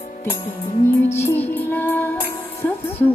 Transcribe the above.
Tình như chiếc lá rớt rụng.